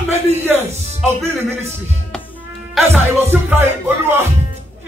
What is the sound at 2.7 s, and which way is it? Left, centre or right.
Music, centre.